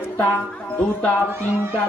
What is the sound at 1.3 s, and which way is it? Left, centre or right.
Music, right.